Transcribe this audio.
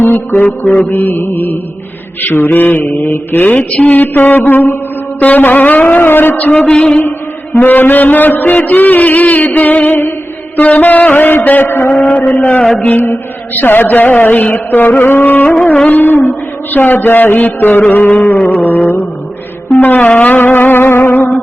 কবি, সুরে এঁকেছি তবু তোমার ছবি, মন মসজিদে তোমায় দেখার লাগি সাজাই তরুণ, সাজাই তরুণ মা।